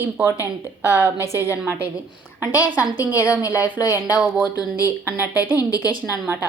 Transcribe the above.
Important message అనమాట ఇది. అంటే సంథింగ్ ఏదో మీ లైఫ్లో ఎండ్ అవ్వబోతుంది అన్నట్టయితే ఇండికేషన్ అనమాట.